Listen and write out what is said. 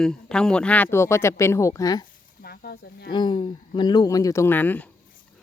ทั้งหมดห้าตัวก็จะเป็นหกฮะ หมาเข้าสวนยาง มันลูกมันอยู่ตรงนั้น